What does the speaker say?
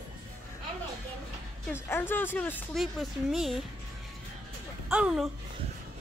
Because Enzo is gonna sleep with me. I don't know.